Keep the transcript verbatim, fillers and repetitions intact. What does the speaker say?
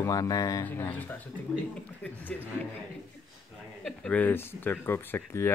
Maneh. Wis cukup sekian.